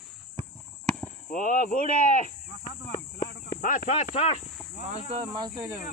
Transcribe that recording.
ও good है। Fast fast fast. মাছটা যাবে।